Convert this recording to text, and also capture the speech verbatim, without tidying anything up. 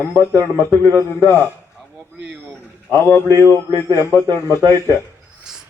ಎಂಬತ್ತೆರಡು ಮತಗಳಿರೋದ್ರಿಂದ ಆ ಹೋಬಳಿ ಈ ಹೋಬಳಿ ಇಂದ ಎಂಬತ್ತೆರಡು ಮತ ಐತೆ.